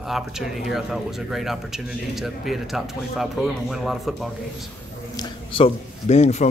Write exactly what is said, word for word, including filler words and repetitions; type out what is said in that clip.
Opportunity here, I thought, was a great opportunity to be at a top twenty-five program and win a lot of football games. So being from